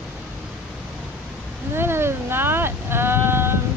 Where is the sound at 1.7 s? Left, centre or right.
Right.